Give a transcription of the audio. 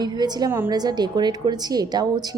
আমি ভেবেছিলাম আমরা যা ডেকোরেট করেছি এটাও।